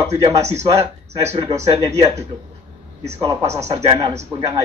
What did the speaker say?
Waktu dia mahasiswa, saya sudah dosennya dia tuh di sekolah pasca sarjana, meskipun nggak.